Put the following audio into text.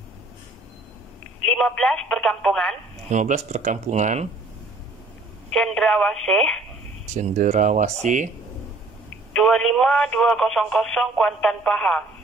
15 Perkampungan. 15 Perkampungan. Cendrawasih. Cendrawasih. 25200 Kuantan, Pahang.